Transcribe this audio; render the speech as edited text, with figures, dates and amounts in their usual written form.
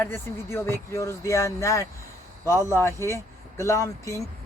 Neredesin, video bekliyoruz diyenler. Vallahi glamping.